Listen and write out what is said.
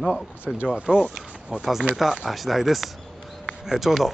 の古戦場跡を訪ねた次第です。ちょうど。